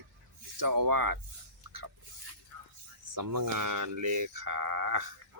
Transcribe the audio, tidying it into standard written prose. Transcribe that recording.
เจ้าอาวาสครับ สำนักงานเลขา